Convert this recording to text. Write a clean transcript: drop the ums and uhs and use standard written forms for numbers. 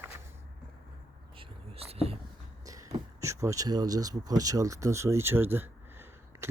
Şöyle göstereyim. Şu parçayı alacağız. Bu parçayı aldıktan sonra içeride.